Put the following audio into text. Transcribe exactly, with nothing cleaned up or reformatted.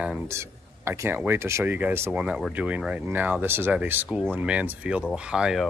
And I can't wait to show you guys the one that we're doing right now. This is at a school in Mansfield, Ohio.